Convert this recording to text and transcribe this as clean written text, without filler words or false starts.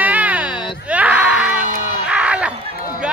Alah.